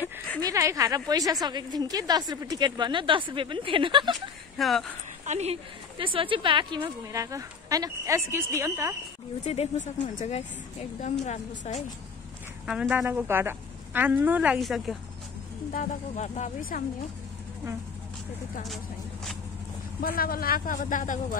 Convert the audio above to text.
मिठाई खाएर पैसा सकेको थियौँ कि 10 रुपियाँ टिकट भन्यो, 10 रुपियाँ पनि थिएन। अनि त्यसपछि बाँकीमा घुमिरहेको होइन, एक्सक्युज दियो नि त। भ्यू चाहिँ देख्न सक्नुहुन्छ गाइस, एकदम राम्रो छ है। हाम्रो दादाको घर आन्नु लागिसक्यो। दादाको घर त अबै सामने हो, त्यति टाढो छैन। बल्ल बल्ल आएको अब दादाको घर।